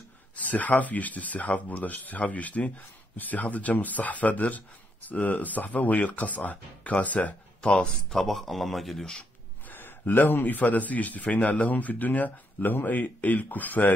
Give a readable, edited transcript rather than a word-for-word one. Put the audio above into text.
Sihaf geçti. Sihaf burada. Sihaf geçti. Sihaf da cem sahfedir. Sahfe ve kas'a. Kase, tas, tabak anlamına geliyor. Lehum ifadesi geçti. Feyna lehum fid dünya. Lehum ey küffari.